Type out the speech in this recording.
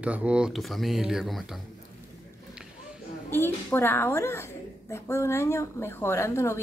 ¿Estás vos, tu familia, cómo están? Y por ahora, después de un año, mejorando, no.